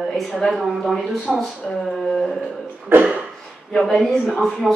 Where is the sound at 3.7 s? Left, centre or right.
Centre.